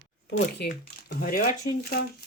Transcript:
Поки гаряченька.